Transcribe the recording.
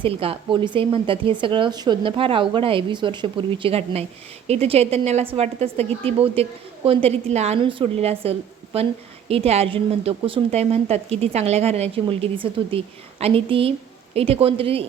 असेल का? पोलिसही म्हणतात, हे सगळं शोधणं फार अवघड आहे, 20 वर्षपूर्वीची घटना आहे. इथे चैतन्याला असं वाटत असतं की ती बहुतेक कोणतरी तिला आणून सोडलेलं असेल. पण इथे अर्जुन म्हणतो, कुसुमताई म्हणतात की ती चांगल्या घराण्याची मुलगी दिसत होती आणि ती इथे कोणतरी.